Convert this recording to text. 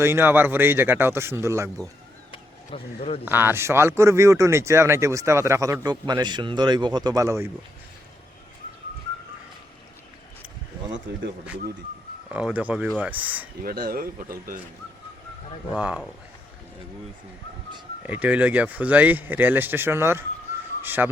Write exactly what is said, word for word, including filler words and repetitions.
ইনো আবার পরে এই জায়গাটা অত সুন্দর লাগবো। আর সকালকুর ভিউটো নিচে আপনাকে বুঝতে পারত কতটুক মানে সুন্দর হইব, কত ভালো হইব। ও দেখো ভিউয়ার্স, ওয়াও, এটা হইল গিয়া ফুজাই রেল স্টেশনের।